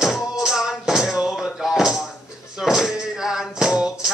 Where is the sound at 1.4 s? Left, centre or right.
Centre.